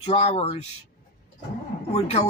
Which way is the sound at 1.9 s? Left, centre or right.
Left.